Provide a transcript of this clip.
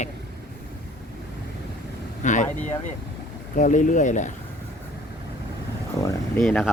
หาย สบายดีครับพี่ ก็เรื่อยๆแหละ โอ้ยนี่นะครับ